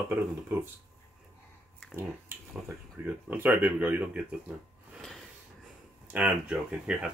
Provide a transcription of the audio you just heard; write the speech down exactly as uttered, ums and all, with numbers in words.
Better than the poofs. Mm, that's actually pretty good. I'm sorry, baby girl, you don't get this now. I'm joking. Here, have.